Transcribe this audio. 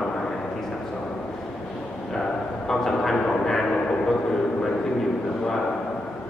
หมายอะไรที่ซับซ้อน ความสำคัญของงานของผมก็คือมันขึ้นอยู่กับว่า